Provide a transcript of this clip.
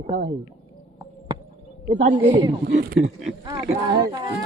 એ તારી.